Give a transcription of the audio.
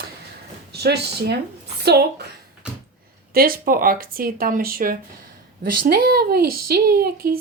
Що ще? Сок. Теж по акції. Там ще вишневий, ще якийсь.